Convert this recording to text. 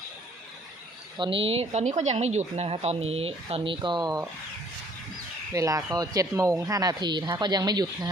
ตอนนี้ก็ยังไม่หยุดนะคะ ตอนนี้ก็ เวลาก็7 โมง 5 นาทีนะคะ ก็ยังไม่หยุดนะคะ